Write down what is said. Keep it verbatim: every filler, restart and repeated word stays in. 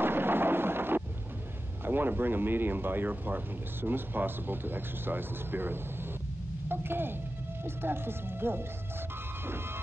I want to bring a medium by your apartment as soon as possible to exorcise the spirit. Okay, let's talk to some ghosts.